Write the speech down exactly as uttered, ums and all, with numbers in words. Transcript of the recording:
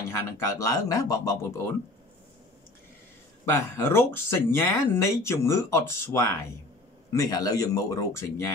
ញ្ហានឹងកើតឡើងណាបងបងប្អូន។ បាទ រោគសញ្ញានៃជំងឺអុតស្វាយនេះ ឥឡូវយើងមករោគសញ្ញា។